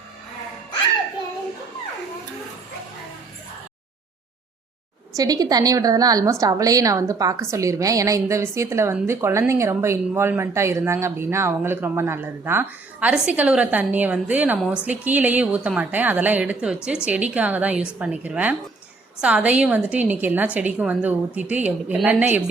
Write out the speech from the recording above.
செடிக்கு தண்ணி விடுறதுனா ஆல்மோஸ்ட் அவளையே நான் வந்து பார்க்க சொல்லிடுவேன். ஏன்னா இந்த விஷயத்தில் வந்து குழந்தைங்க ரொம்ப இன்வால்மெண்ட்டாக இருந்தாங்க அப்படின்னா அவங்களுக்கு ரொம்ப நல்லது தான். அரிசி கழுவுற தண்ணியை வந்து நான் மோஸ்ட்லி கீழேயே ஊற்ற மாட்டேன். அதெல்லாம் எடுத்து வச்சு செடிக்காக தான் யூஸ் பண்ணிக்கிருவேன். ஸோ அதையும் வந்துட்டு இன்றைக்கி எல்லா செடிக்கும் வந்து ஊற்றிட்டு என்னென்ன எப்படி.